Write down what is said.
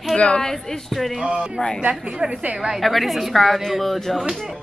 Hey guys, it's Jordan. Right. Exactly. You better say it right. Everybody subscribe to Lil Joe.